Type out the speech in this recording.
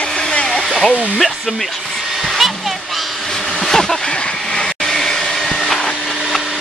It's a whole mess of mess.